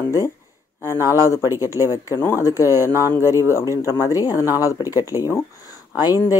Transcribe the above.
வந்து 4வது படிக்கட்டிலே வைக்கணும். அதுக்கு 4 அறிவு அப்படின்ற மாதிரி அது 4வது படிக்கட்டுலேயும், 5.